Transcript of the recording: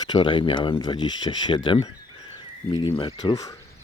Wczoraj miałem 27 mm.